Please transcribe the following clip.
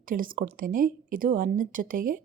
ತಿಳಿಸ್ಕೊಡ್ತೇನೆ. ಇದು ಅನ್ನದ ಜೊತೆಗೆ.